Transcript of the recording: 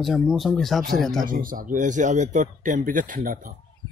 अच्छा, मौसम के हिसाब से रहता है। हिसाब से ऐसे अब एक तो टेम्परेचर ठंडा था।